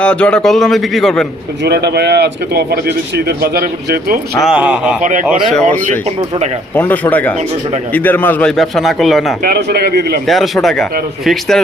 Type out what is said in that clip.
জোড়াটা কত দামে বিক্রি করবেন? জোড়াটা ভাইয়া আজকে তো অফার দিয়ে দিচ্ছি, ঈদের বাজারে যেহেতু, অফারে একবারে অনলি 1500 টাকা। 1500 টাকা। 1500 টাকা। ঈদের মাস ভাই, ব্যবসা না করলে হয় না। 1300 টাকা দিয়ে দিলাম। 1300 টাকা। 1300। ফিক্স।